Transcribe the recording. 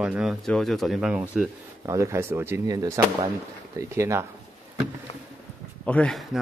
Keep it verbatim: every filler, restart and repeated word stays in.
完呢之后就走进办公室，然后就开始我今天的上班的一天啦。OK，那。